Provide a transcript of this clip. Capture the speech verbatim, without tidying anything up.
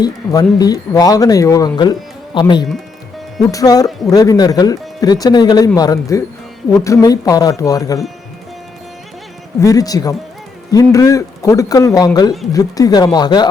வண்டி வாகன யோகங்கள் அமையும். உற்றார் உறவினர்கள் பிரச்சனைகளை மறந்து ஒற்றுமை பாராட்டுவார்கள். விருச்சிகம். இன்று கொடுக்கல் வாங்கல் திருப்திகரமாக.